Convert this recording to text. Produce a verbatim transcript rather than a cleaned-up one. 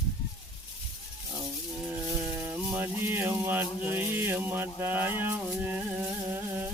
આવજે મારી વાત જોઈએ માતા આવજે.